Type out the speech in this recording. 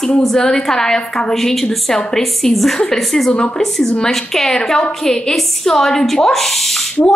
Usando e tará, eu ficava, gente do céu, preciso. Preciso, não preciso, mas quero. Que é o quê? Esse óleo de... Oxi! O